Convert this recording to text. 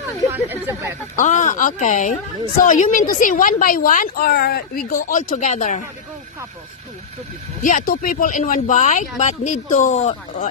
One at the back. Ah, okay. So you mean to say one by one or we go all together? We go couples, two people. Yeah, two people in one bike, but need to